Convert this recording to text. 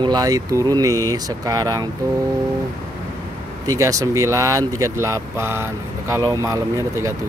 Mulai turun nih sekarang tuh 39, 38. Kalau malamnya ada 37.